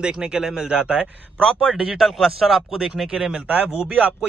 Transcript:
देखने के लिए मिल जाता है, proper digital cluster आपको देखने के लिए मिलता है, वो भी आपको।